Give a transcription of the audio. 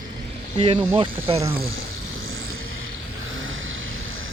એ એનું મોસ્ટ કારણ હોય.